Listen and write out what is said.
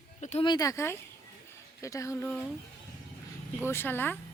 প্রথমেই দেখাই, এটা হলো গোশালা।